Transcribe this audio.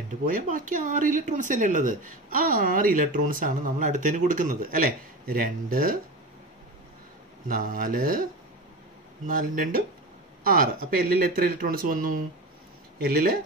2 പോയാൽ ബാക്കി 6 ഇലക്ട്രോൺസ് അല്ലേ ഉള്ളത്. ആ 6 ഇലക്ട്രോൺസ് ആണ് നമ്മൾ അടുത്തതിന് കൊടുക്കുന്നത് അല്ലേ? 2 4 4 2 6. അപ്പോൾ എല്ലിൽ എത്ര ഇലക്ട്രോൺസ് വന്നു? എല്ലിൽ